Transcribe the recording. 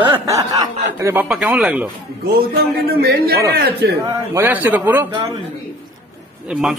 আচ্ছা বাপ্পা, কেমন লাগলো? গৌতম কিন্তু মেন জায়গায় আছে। মজা আসছে তো পুরো? মাংস।